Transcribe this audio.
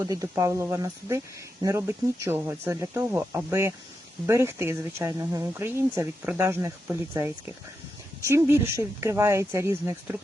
Ходить до Павлова на суди, не робить нічого. Це для того, аби берегти звичайного українця від продажних поліцейських. Чим більше відкривається різних структур,